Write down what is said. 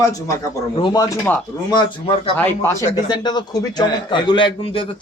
ঝুমা কাপড়ের মধ্যে। রুমা ঝুমা। রুমা ঝুমার কাপড়। ভাই, পাশের ডিজাইনটা তো খুবই চমৎকার। এগুলো একদম।